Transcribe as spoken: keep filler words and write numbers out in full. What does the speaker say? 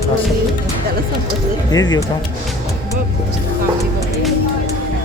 असं. त्याला समजलं. हेच घेऊ का? बघ, चांगली बघ.